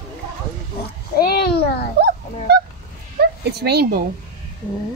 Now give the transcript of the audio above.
It's rainbow.